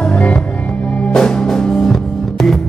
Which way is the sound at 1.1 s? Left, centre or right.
Centre.